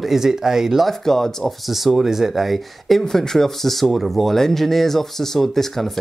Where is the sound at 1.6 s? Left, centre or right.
Centre.